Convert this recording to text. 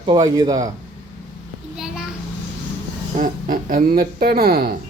എപ്പോൾ വാങ്ങിയതാ? എന്നിട്ടാണ്.